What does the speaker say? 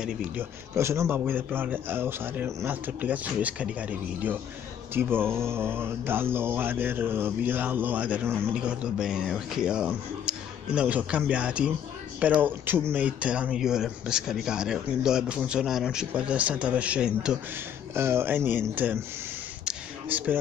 Video, però se non va potete provare a usare un'altra applicazione per scaricare video, tipo Downloader, Video Downloader, non mi ricordo bene perché i nomi sono cambiati, però TubeMate è la migliore per scaricare, dovrebbe funzionare un 50-60%, e niente, spero.